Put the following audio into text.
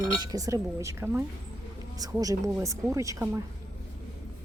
Тарілочки з грибочками. Схожі були з курочками.